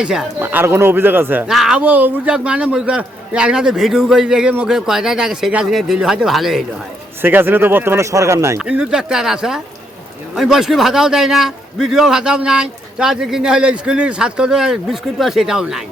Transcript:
আর কোনো অভিযোগ আছে? না, আবো অভিযোগ মানে একনাতে ভিডিও করে দেখে মুখে কয়টা টাকা শেখ হাসিনা দিলে হয়তো ভালো হইলো হয়। শেখ হাসিনা তো বর্তমানে সরকার নাই। হিন্দু ডাক্তার আছে, আমি বয়স্ক ভাতাও দেয় না, বিডিও ভাতাও নাই, তাতে কিনে হলে স্কুলের ছাত্রদের বিস্কুট পাওয়া সেটাও নাই।